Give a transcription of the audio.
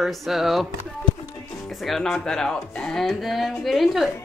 So I guess I gotta knock that out and then we'll get into it.